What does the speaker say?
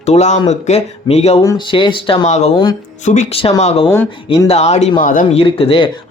துலாமுக்கு மிகவும் சேஷ்டமாகவும் சுபிக்ஷமாகவும் இந்த ஆடி மாதம் இருக்குது.